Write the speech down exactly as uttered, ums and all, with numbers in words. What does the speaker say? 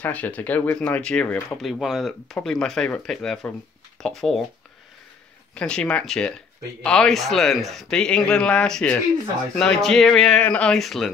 Tasha to go with Nigeria, probably one of the, probably my favourite pick there from pot four. Can she match it? Beat England Iceland beat England last year. Jesus. Nigeria and Iceland.